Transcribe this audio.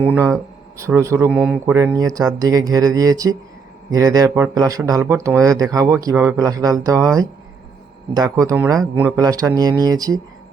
সরু সরু মোম করে নিয়ে চারদিকে ঘিরে দিয়েছি। ঘিরে দেওয়ার পর প্লাস্টার ঢালবো, তোমাদের দেখাবো কীভাবে প্লাস্টার ঢালতে হয়। দেখো তোমরা, গুঁড়ো প্লাস্টার নিয়ে নিয়েছি।